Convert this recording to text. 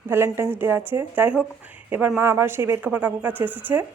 Valentine's day আছে। যাই হোক, এবার মা আবার সেই বেড কভার কাকুর কাছে এসেছে।